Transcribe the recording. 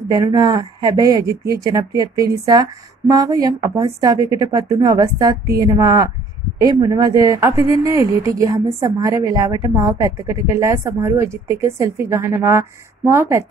දැනුණා. හැබැයි අජිත්ගේ ජනප්‍රියත්වය නිසා මාව යම් අපහසුතාවයකට පත් වුණු අවස්ථාත් තියෙනවා. ඒ මොනවද? අපි දෙන්න එළියට ගියහම සමහර වෙලාවට මාව පැත්තකට කරලා සමහරු අජිත් එක්ක සෙල්ෆි ගහනවා. මාව.